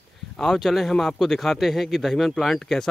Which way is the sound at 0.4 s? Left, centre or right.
Centre.